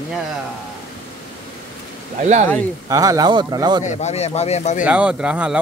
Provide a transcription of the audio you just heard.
La Gladys. Ajá, la otra, la otra. Va bien, va bien, va bien. La otra, ajá, la